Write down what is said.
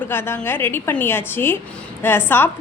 ஊறுகாய் தாங்க ரெடி பண்ணியாச்சு. சாப்பிட்டு.